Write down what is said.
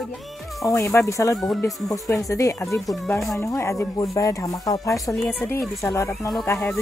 অঁ, এইবাৰ বিশালত বহুত বেছি বস্তু আহিছে দেই। আজি বুধবাৰ হয় নহয়, আজি বুধবাৰে ধামাকা অফাৰ চলি আছে দেই বিশালত। আপোনালোক আহে।